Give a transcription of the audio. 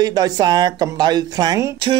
ដោយសារកម្ដៅខ្លាំងឈឺ។